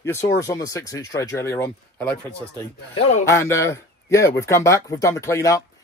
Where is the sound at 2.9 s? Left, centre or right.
Left.